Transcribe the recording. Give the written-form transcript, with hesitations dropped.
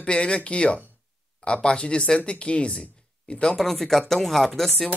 BPM aqui, ó, a partir de 115. Então, para não ficar tão rápido assim, eu vou